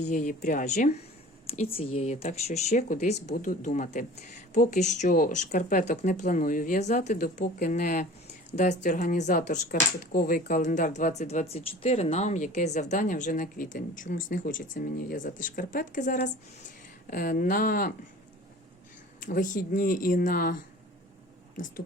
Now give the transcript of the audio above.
Цієї пряжі і цієї, так що ще кудись буду думати. Поки що шкарпеток не планую в'язати, допоки не дасть організатор шкарпетковий календар 2024 нам якесь завдання вже на квітень. Чомусь не хочеться мені в'язати шкарпетки зараз. На вихідні і на наступний.